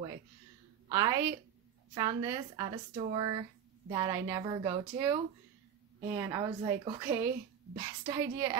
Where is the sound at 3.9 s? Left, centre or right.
Centre.